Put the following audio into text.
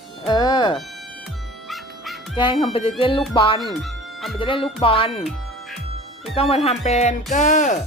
เออ แกล้งทำเป็นจะเล่นลูกบอลทำเป็นจะเล่นลูกบอล ไม่ต้องมาทำเป็นเกอร์